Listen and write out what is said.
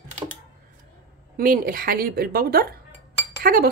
من الحليب البودر، حاجة.